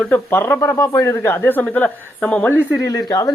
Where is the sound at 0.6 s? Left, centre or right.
Left.